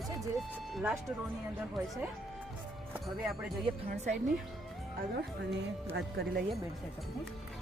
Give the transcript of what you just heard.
છે, જે લાસ્ટ રોની અંદર હોય છે. હવે આપણે જઈએ ફ્રન્ટ સાઈડની આગળ અને વાત કરી લઈએ બેડ સેટઅપની.